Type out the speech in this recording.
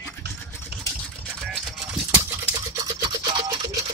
And then